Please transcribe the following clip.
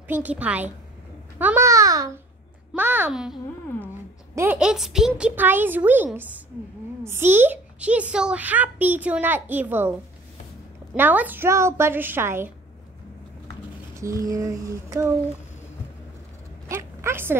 Pinkie Pie. Mama! Mom! It's Pinkie Pie's wings. See? She is so happy to not evil. Now let's draw Buttershy. Here you go. Excellent.